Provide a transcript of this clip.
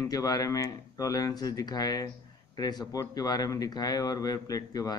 के बारे में टॉलरेंसेस दिखाए, ट्रे सपोर्ट के बारे में दिखाए और वेयर प्लेट के बारे।